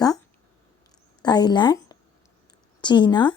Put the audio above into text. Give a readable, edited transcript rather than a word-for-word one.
Thailand, China.